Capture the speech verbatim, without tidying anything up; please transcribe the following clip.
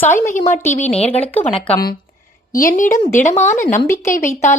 சாய் மகிமா டிவி நேயர்களுக்கு வணக்கம். என்னிடம் திடமான நம்பிக்கை வைத்தால்.